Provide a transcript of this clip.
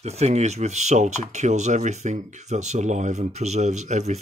The thing is with salt, it kills everything that's alive and preserves everything.